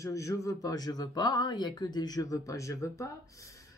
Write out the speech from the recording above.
Je veux pas, je veux pas, hein. Il n'y a que des je veux pas, je veux pas.